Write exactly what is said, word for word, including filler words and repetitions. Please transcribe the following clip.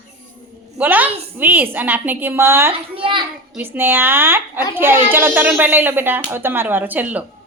બોલો, વીસ. અને આઠની કિંમત? વીસ ને આઠ અઠ્યાવીસ. ચલો તરુણભાઈ, લઈ લો બેટા. હવે તમારો વારો છેલ્લો.